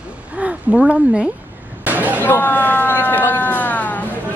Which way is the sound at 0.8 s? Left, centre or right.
Centre.